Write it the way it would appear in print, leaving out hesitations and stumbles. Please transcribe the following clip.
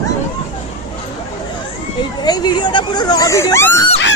এই ভিডিওটা পুরো র ভিডিওটা।